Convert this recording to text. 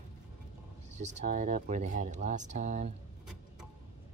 Just tie it up where they had it last time.